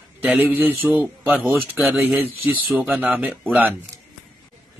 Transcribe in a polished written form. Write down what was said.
Television show पर host कर रही है, जिस शो का नाम है उड़ान।